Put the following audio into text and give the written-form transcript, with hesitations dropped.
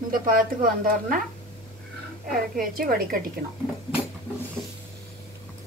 இந்த பதத்துக்கு வந்தோடனே இறக்கி வச்சு வடிகட்டிக்கணும்.